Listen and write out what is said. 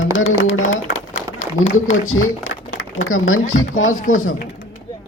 అందరూ కూడా ముందుకు వచ్చి ఒక మంచి కాజ్ కోసం.